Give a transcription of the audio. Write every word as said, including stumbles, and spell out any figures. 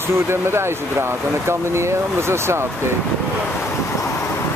Snoert en met ijzerdraad en dan kan er niet anders dan zout.